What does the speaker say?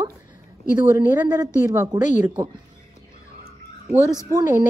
இது ஒரு நிரந்தர தீர்வாக கூட இருக்கும். ஒரு ஸ்பூன் எண்ணெய்.